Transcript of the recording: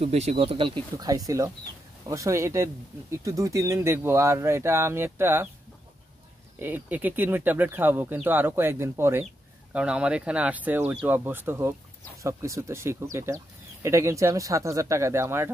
বেশি, গতকালকে একটু খাইছিল। অবশ্য এটা একটু 2-3 দিন দেখবো। আর এটা আমি একটা একে কৃমির ট্যাবলেট খাওয়াবো, কিন্তু আরো কয়েকদিন পরে, কারণ আমার এখানে আসছে, ও একটু অভ্যস্ত হোক, সবকিছুতে শিখুক। এটা কিনছি আমি 7000 টাকা দিয়ে। আমার এটা।